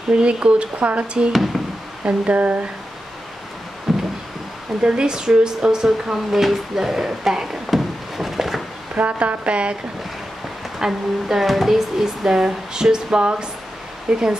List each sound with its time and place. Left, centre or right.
0.1 s speech: right
1.3 s speech: centre
2.0 s speech: right
3.9 s a sound: centre
4.8 s speech: right
6.3 s a sound: centre
8.9 s speech: right
10.8 s speech: centre